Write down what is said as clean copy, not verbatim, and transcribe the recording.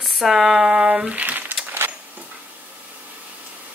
Some.